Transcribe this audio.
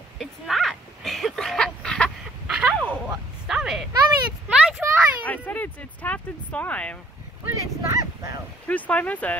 It's not. Ow! Stop it. Mommy, it's my slime! I said it's Tafton's slime. But it's not, though. Whose slime is it?